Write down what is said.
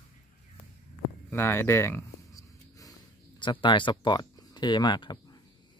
ลายแดง สไตล์สปอร์ตเท่มากครับ